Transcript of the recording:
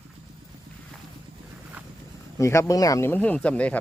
นี่ครับเบื้องน้ำนี่มันเหื่มจำได้ครับ